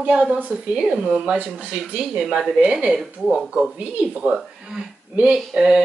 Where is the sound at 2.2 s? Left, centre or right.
Centre.